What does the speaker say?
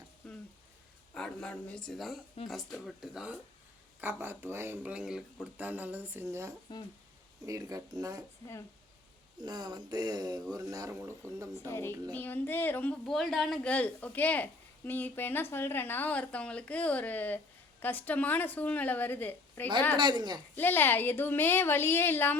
ஆடு மாடு மேய்ச்சி தான் கஷ்டப்பட்டு தான் காப்பாற்றுவேன். என் பிள்ளைங்களுக்கு கொடுத்தா நல்லது செஞ்சேன். வீடு கட்டினேன். நான் வந்து ஒரு நேரம் கூட குந்தமிட்டேன் வீட்டில். நீ வந்து ரொம்ப போல்டான கேர்ள், ஓகே? நீ இப்போ என்ன சொல்கிறேன்னா, ஒருத்தவங்களுக்கு ஒரு கஷ்டமான சூழ்நிலை வருது, ரைட்டா? பயப்படாதீங்க. இல்லை, எதுவுமே வழியே இல்லாமல்.